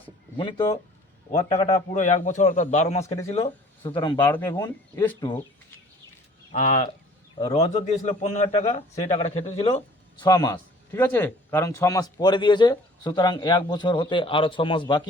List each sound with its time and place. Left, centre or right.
0.3 s a man's voice: centre
6.5 s a man's voice: left